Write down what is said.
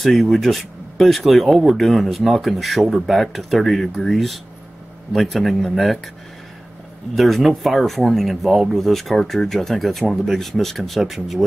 See, we just basically all we're doing is knocking the shoulder back to 30 degrees, lengthening the neck. There's no fireforming involved with this cartridge. I think that's one of the biggest misconceptions with